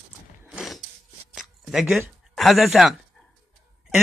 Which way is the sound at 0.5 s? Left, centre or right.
Centre.